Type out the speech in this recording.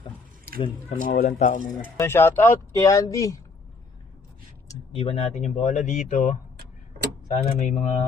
Dun, sa mga walang tao muna. Shout out kay Andy. Iwan natin yung bola dito. Sana may mga